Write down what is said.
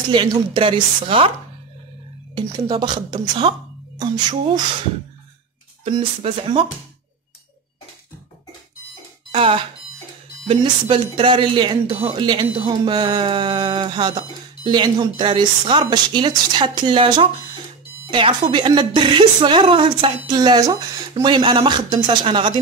اللي عندهم الدراري الصغار. يمكن دابا خدمتها نشوف بالنسبة زعما بالنسبة للدراري اللي عندهم هذا اللي عندهم الدراري الصغار، باش الا تفتحت الثلاجة يعرفوا بان الدري الصغير راه فتح الثلاجة. المهم أنا ما خدمتهاش، أنا غادي.